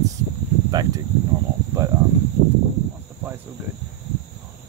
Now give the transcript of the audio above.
It's back to normal. But it wants to fly so good.